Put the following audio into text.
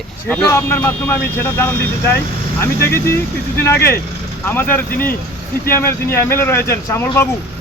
সেটাও আপনার মাধ্যমে আমি সেটা জানান দিতে চাই। আমি দেখেছি কিছুদিন আগে আমাদের যিনি সিপিএমের যিনি এমএলএ রয়েছেন শ্যামলবাবু,